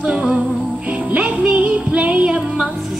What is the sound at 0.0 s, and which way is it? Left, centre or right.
Music, right.